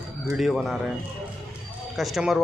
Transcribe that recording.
Video बना रहे हैं। कस्टमर।